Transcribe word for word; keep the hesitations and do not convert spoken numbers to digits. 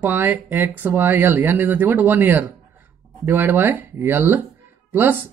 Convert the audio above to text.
Pi x by L. N is nothing but one year, divide by L plus.